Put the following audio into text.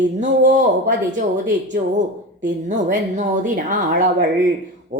തിന്നുവോ പതി ചോദിച്ചു തിന്നുവെന്നോതിനാളവൾ.